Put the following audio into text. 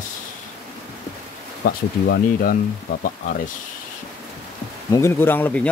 Pak Sudiwani dan Bapak Aris. Mungkin kurang lebihnya